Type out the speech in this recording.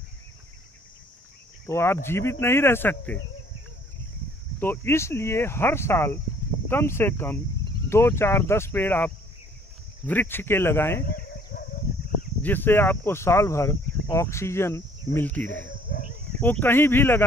तो आप जीवित नहीं रह सकते। तो इसलिए हर साल कम से कम 2, 4, 10 पेड़ आप वृक्ष के लगाएं, जिससे आपको साल भर ऑक्सीजन मिलती रहे। वो कहीं भी लगाएं।